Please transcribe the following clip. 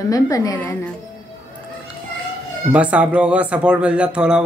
में बने रहना। बस आप लोगों का सपोर्ट मिल जाए थोड़ा।